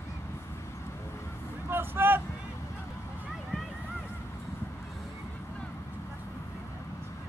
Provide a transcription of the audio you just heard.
Sven!